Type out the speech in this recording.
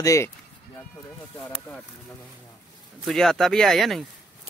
दे। यार, थोड़ा सा चारा काटने लगा हूँ। तुझे आता भी है या नहीं?